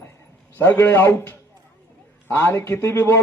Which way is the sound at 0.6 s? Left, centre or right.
Left.